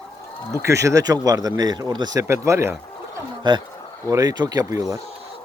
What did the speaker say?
Bu köşede çok vardır nehir. Orada sepet var ya. Heh, orayı çok yapıyorlar.